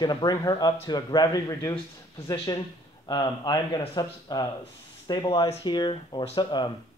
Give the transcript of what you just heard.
Going to bring her up to a gravity reduced position. I'm going to stabilize here or